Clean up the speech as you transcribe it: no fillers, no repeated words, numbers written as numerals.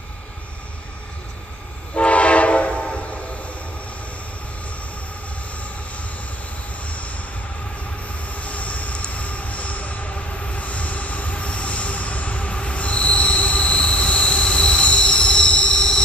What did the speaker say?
(no speech)